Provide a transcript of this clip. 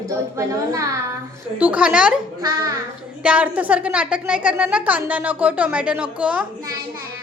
तो बनव ना. तू खाणार? हा. त्या अर्थासारखं नाटक नाही करणार ना, कांदा नको, टोमॅटो नको? नाही.